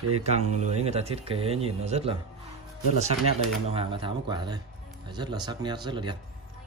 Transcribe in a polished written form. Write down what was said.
Cái căng lưới người ta thiết kế nhìn nó rất là sắc nét. Đây em Hoàng đã tháo một quả đây. Đấy, rất là sắc nét, rất là đẹp.